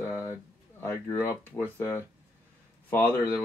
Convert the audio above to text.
I grew up with a father that